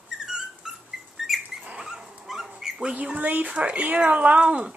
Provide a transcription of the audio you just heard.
Will you leave her ear alone?